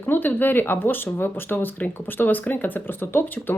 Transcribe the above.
В двері або ж в поштову скриньку. Поштова скринька — це просто топчик, тому.